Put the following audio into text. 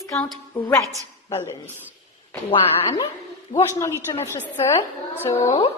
Count red balloons. One. Głośno liczymy wszyscy. Two.